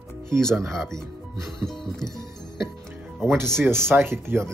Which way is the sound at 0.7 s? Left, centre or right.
Centre.